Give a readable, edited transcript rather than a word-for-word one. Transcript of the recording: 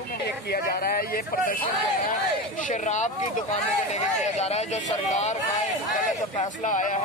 ये किया जा रहा है, ये प्रदर्शन जो है शराब की दुकानों को लेकर किया जा रहा है, जो सरकार का एक गलत फैसला आया है।